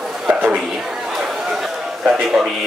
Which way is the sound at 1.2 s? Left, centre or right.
Centre.